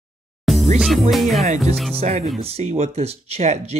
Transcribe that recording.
Recently, I just decided to see what this ChatGPT.